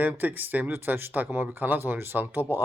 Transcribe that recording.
Benim tek isteğim lütfen şu takıma bir kanat oyuncusu alın. Topu